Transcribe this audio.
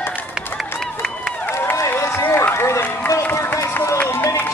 All right, let's hear it for the Middle Park High School Mini.